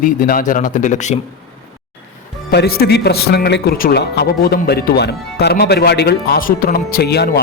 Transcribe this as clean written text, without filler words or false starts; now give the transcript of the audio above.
ദിനാചരണത്തിന്റെ ലക്ഷ്യം. പരിസ്ഥിതി പ്രശ്നങ്ങളെക്കുറിച്ചുള്ള അവബോധം വരുത്തുവാനും കർമ്മപരിപാടികൾ ആസൂത്രണം ചെയ്യാനുമാണ്.